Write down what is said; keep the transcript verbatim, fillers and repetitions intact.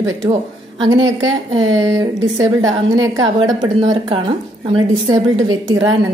പറ്റുമോ, അങ്ങനെയൊക്കെ ഡിസേബിൾഡ്, അങ്ങനെയൊക്കെ അപകടപ്പെടുന്നവർക്കാണ് നമ്മൾ ഡിസേബിൾഡ് വെറ്റിറാൻ.